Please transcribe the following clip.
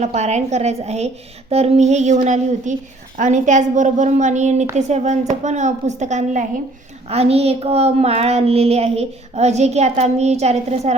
पारायण करायचं आहे, तर मी हे घेऊन आली होती. आणि त्याचबरोबर आणि नित्यसेवांचं पण पुस्तक आणलं आहे आणि एक माळ आणलेली आहे, जे की आता मी चारित्र्य.